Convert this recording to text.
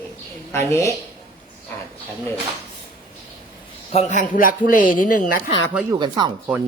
คราวนี้ แป๊บหนึ่ง ค่อนข้างทุลักทุเลนิดนึงนะคะ เพราะอยู่กันสองคน